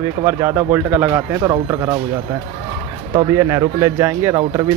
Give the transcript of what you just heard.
एक बार ज़्यादा वोल्ट का लगाते हैं तो राउटर ख़राब हो जाता है। तो अभी ये नेहरू प्लेस जाएंगे, राउटर भी।